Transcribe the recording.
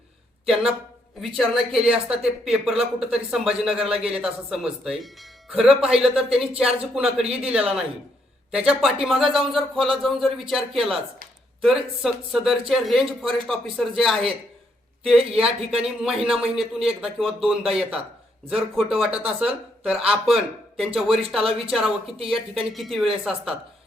त्यांना विचारणा केली असता ते पेपरला कुठंतरी संभाजीनगरला गेलेत असं समजतंय. खरं पाहिलं तर त्यांनी चार्ज कुणाकडेही दिलेला नाही. त्याच्या पाठीमागं जाऊन जर खोलात जाऊन जर विचार केलाच तर सदरचे range forest officer जे आहेत ते या ठिकाणी महिना महिन्यातून एकदा किंवा दोनदा येतात. जर खोटं वाटत असेल तर आपण त्यांच्या वरिष्ठाला विचारावं की ते या ठिकाणी किती वेळेस असतात.